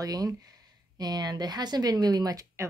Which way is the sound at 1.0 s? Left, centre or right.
Right.